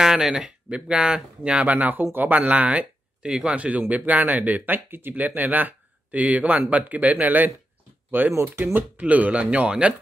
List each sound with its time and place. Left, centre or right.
0.0 s speech: centre
3.5 s speech: right